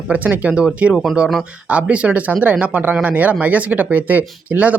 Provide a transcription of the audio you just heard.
பிரச்சனைக்கு வந்து ஒரு தீர்வு கொண்டு வரணும் அப்படி சொல்லிட்டு சந்திரா என்ன பண்ணுறாங்கன்னா நேராக மகேஷ் கிட்ட போயிட்டு இல்லாத.